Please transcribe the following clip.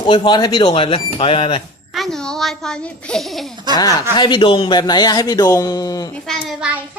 อวยพรให้พี่โด่งหน่อยเลยถอยมาหน่อย ถ้าหนูอวยพรไม่เป็น ให้พี่โด่งแบบไหนอะให้พี่โด่ง มีแฟนไวๆ